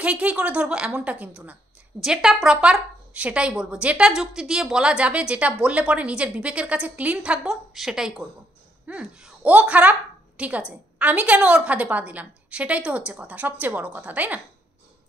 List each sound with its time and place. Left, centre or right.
0.0 s a woman's voice: right
2.0 s speech: centre
7.4 s speech: centre
8.8 s a woman's voice: right